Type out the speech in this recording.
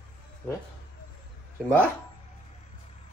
Simba?